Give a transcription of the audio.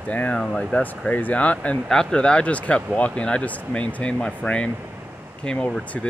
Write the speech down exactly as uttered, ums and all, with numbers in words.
Damn, like that's crazy. I, and after that, I just kept walking. I just maintained my frame, came over to this.